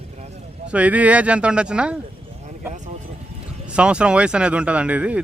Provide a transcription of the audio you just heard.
So ఇది age ఎంత ఉండొచ్చునా? సంవత్సరం వయసు అనేది ఉంటుందండి ఇది.